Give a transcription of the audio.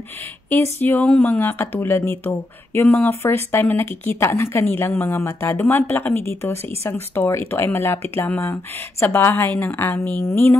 Is yung mga katulad nito. Yung mga first time na nakikita ng kanilang mga mata. Dumaan pala kami dito sa isang store. Ito ay malapit lamang sa bahay ng aming ninong.